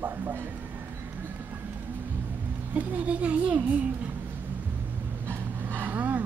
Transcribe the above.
Đây này, đây này.